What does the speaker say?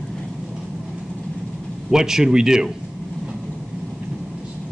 What should we do?